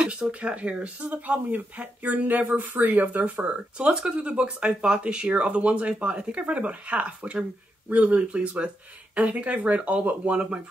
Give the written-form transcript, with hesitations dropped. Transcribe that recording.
There's still cat hairs. This is the problem when you have a pet. You're never free of their fur. So let's go through the books I've bought this year. Of the ones I've bought, I think I've read about half, which I'm really, really pleased with. And I think I've read all but one of my